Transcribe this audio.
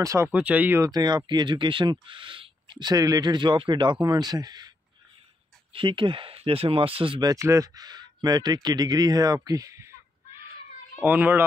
आपको चाहिए होते हैं, आपकी एजुकेशन से रिलेटेड जो आपके डॉक्यूमेंट्स हैं, ठीक है, जैसे masters, bachelor, matric की डिग्री है आपकी ऑनवर्ड।